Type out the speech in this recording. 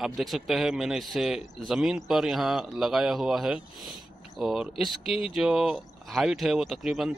आप देख सकते हैं मैंने इसे ज़मीन पर यहाँ लगाया हुआ है और इसकी जो हाइट है वो तकरीबन।